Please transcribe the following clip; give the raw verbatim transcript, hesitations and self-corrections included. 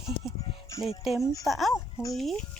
ได้เต็มตาเอ้าหุย